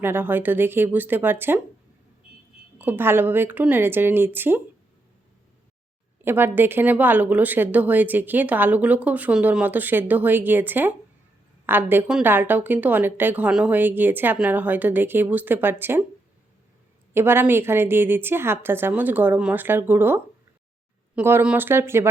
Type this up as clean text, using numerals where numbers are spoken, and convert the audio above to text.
আপনারা হয়তো দেখেই বুঝতে পারছেন। খুব ভালোভাবে একটু নেড়েচেড়ে নিচ্ছি। এবার দেখে নেব আলুগুলো সেদ্ধ হয়েছে কি। তো আলুগুলো খুব সুন্দর মতো সেদ্ধ হয়ে গিয়েছে। আর দেখুন ডালটাও কিন্তু অনেকটাই ঘন হয়ে গিয়েছে, আপনারা হয়তো দেখেই বুঝতে পারছেন। এবার আমি এখানে দিয়ে দিচ্ছি হাফ চা চামচ গরম মশলার গুঁড়ো। গরম মশলার ফ্লেভার।